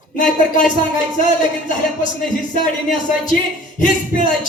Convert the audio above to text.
नाहीतर काय सांगायचं, लगीन झाल्यापासून ही साडी नेसायची, हीच पिळायची.